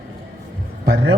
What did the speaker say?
പരമ.